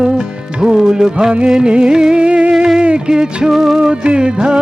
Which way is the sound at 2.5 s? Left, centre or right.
Centre.